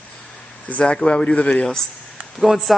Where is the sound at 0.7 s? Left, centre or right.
Left.